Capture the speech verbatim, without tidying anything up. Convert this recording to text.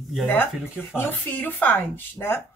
né? E aí é o filho que faz. E o filho faz, né?